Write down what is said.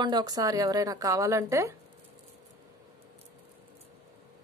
ఒకసారి ఎవరైనా కావాలంటే.